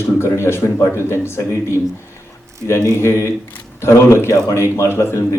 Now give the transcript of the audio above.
कुलकर्णी, अश्विन पाटील, त्यांची सगळी टीम, त्यांनी हे ठरवलं की आपण 1 मार्चला फिल्म.